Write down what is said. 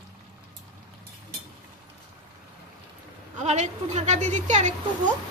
আবার একটু ঢাকা দিয়ে দিচ্ছি, আর একটু হোক।